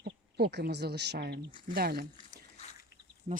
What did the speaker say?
Поки ми залишаємо. Далі.